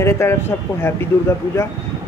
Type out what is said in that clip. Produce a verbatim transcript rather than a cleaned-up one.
मेरे तरफ से आपको हैप्पी दुर्गा पूजा।